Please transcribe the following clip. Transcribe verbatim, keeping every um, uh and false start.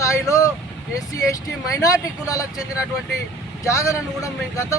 స్థాయిలో SC, ST, minority కులాలకు చెందినటువంటి జాగలను కూడా మేము గతం.